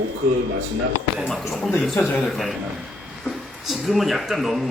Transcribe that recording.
오크 맛이나 copper 맛도 조금 더 익혀져야 될 것 같아요. 지금은 약간 너무.